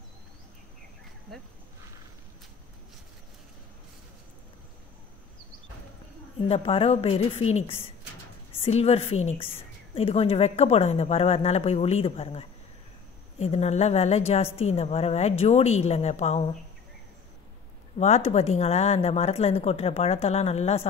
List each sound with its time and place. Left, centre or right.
6.5 s a woman's voice: left
17.9 s a woman's voice: left